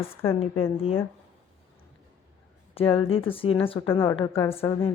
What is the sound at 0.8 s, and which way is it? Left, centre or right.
Speech, left.